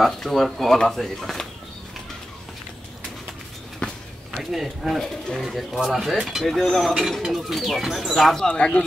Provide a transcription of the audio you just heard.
Bathroom আর call আছে এই পাশে। এই যে কল আছে, এই যে হলো আমাদের নতুন কল। একদম।